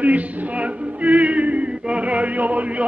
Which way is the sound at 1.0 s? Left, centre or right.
Right.